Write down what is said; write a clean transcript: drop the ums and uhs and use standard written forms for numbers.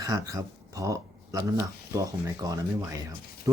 หักครับ เพราะรับน้ำหนักตัวของนายกรนั้นไม่ไหวครับ